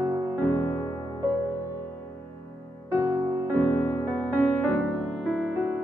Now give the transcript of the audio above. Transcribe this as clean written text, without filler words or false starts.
(no speech)